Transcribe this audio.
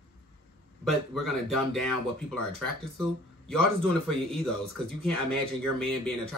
But we're going to dumb down what people are attracted to. Y'all just doing it for your egos because you can't imagine your man being attracted.